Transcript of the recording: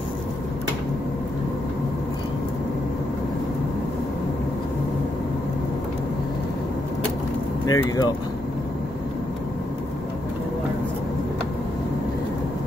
There you go.